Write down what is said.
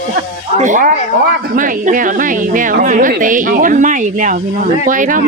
ออก ออก มาอีกแล้ว มาอีกแล้ว มาเตะอีก วนมาอีกแล้วพี่น้อง ปล่อยเรา